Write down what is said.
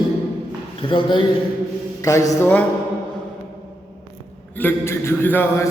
টোটালটাই টাইলস দেওয়া, ইলেকট্রিক ঢুকিয়ে দেওয়া হয়েছে।